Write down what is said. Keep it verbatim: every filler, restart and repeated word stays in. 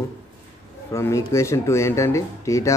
From equation two ఏంటండి? Theta.